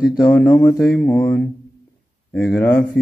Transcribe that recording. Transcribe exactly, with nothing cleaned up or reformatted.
Ότι τα ονόματα ημών εγγράφη.